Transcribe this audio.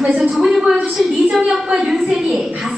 그래서 두 분이 보여주실 리정혁과 윤세리의 가슴.